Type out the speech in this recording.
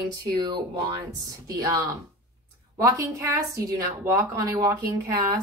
To want the walking cast. You do not walk on a walking cast.